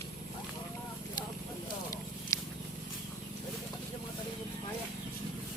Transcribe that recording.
Pwede ka pati sa mga tanim ng papaya.